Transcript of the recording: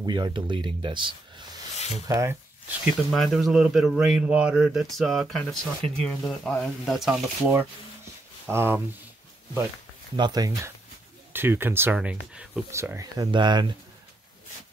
We are deleting this. Okay. Just keep in mind there was a little bit of rainwater that's kind of snuck in here and that's on the floor. But nothing too concerning. Oops, sorry. And then